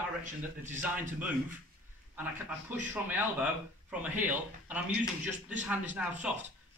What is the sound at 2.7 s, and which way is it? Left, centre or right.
A man's voice, centre.